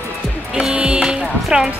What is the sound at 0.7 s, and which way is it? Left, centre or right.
Speech, centre.